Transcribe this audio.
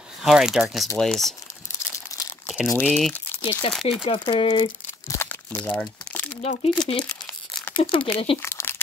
Alright, Darkness Ablaze. Can we get the Pikachu? Lizard. No, Pikachu. I'm kidding.